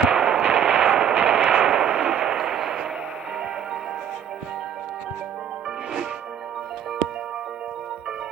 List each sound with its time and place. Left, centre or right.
0.0 s artillery fire: right
0.9 s artillery fire: centre
1.1 s artillery fire: right
1.5 s artillery fire: centre
2.2 s a sound: centre